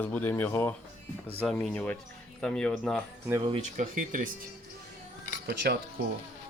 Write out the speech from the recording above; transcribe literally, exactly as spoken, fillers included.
Будемо його замінювати. Там є одна невеличка хитрість. Спочатку.